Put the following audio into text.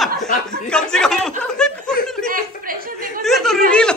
कम से कम एक्सप्रेशन देखो। ये तो रिवील।